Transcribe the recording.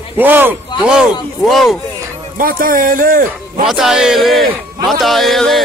Uou, uou, uou! Mata ele! Mata ele! Mata ele!